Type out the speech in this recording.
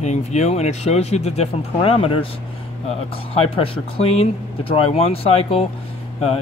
Hitting view, and it shows you the different parameters, high pressure clean, the dry one cycle,